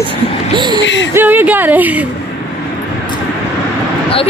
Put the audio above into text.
No, you got it. Okay.